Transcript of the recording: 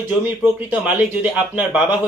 জমির প্রকৃত মালিক যদি আপনার বাবা হয়ে